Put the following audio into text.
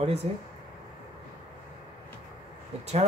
What is it? The